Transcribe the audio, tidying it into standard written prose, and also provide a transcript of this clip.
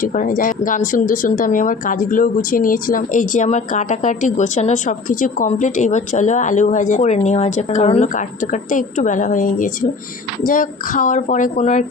করা যায়। গান শুনতে শুনতে আমি আমার কাজগুলোও গুছিয়ে নিয়েছিলাম। এই যে আমার কাটাকাটি গোছানো সব কিছু কমপ্লিট। এবার চলো আলু ভাজা করে নেওয়া যাক, কারণ কাটতে কাটতে একটু বেলা হয়ে গিয়েছিলো। যাই হোক, খাওয়ার পরে কোনো আর।